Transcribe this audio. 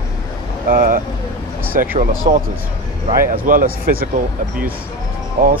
sexual assaulters, right? As well as physical abuse, all